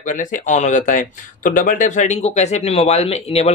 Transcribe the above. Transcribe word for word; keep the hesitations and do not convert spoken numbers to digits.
करने से ऑन हो जाता है। तो double tap setting को कैसे अपने मोबाइल में इनेबल।